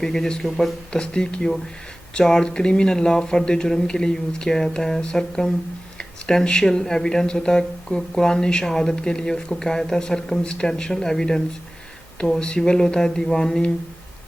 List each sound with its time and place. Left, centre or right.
0.0 s speech: centre
0.9 s speech: centre